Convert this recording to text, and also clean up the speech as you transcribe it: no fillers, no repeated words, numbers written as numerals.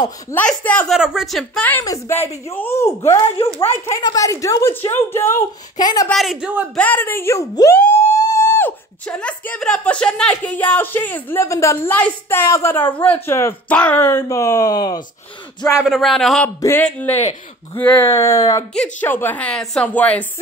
Lifestyles of the rich and famous, baby. You, girl, you right. Can't nobody do what you do. Can't nobody do it better than you. Woo! Let's give it up for Shanaica, y'all. She is living the lifestyles of the rich and famous. Driving around in her Bentley. Girl, get your behind somewhere and